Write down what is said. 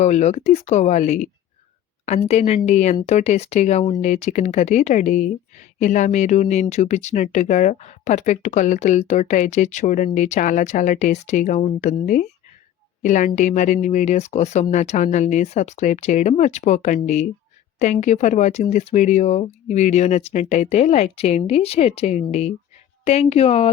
బౌల్లోకి తీసుకోవాలి. అంతేనండి, ఎంతో టేస్టీగా ఉండే chicken curry ready. ఇలా మీరు నేను చూపించినట్టుగా పర్ఫెక్ట్ కొలతలతో ట్రై చేసి చూడండి, చాలా చాలా టేస్టీగా ఉంటుంది. ఇలాంటి మరిన్ని వీడియోస్ కోసం నా ఛానల్ని సబ్స్క్రైబ్ చేయడం మర్చిపోకండి. Thank you for watching this video. ఈ వీడియో నచ్చినట్టయితే లైక్ చేయండి, షేర్ చేయండి. Thank you all.